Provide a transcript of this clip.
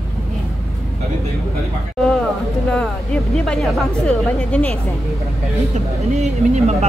Tadi tengok tadi makan. Oh, itulah. Dia banyak bangsa, banyak jenis eh. Ini.